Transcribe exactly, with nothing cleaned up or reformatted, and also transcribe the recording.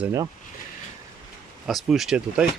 A spójrzcie tutaj.